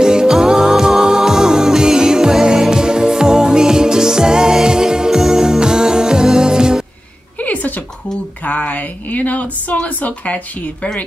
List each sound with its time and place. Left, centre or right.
0.0 s music: centre
7.3 s a sound: left
8.5 s speech: left